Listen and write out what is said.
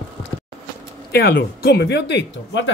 E allora, come vi ho detto, guardate.